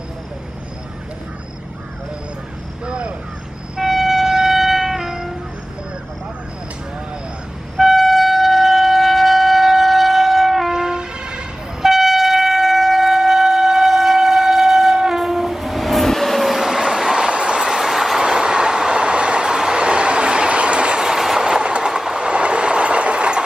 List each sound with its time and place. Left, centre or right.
2.8 s a sound: right
3.8 s wind instrument: centre
7.7 s shofar: centre
10.7 s train: centre
11.8 s shofar: centre
15.1 s train: centre
18.2 s train: centre
21.5 s train: right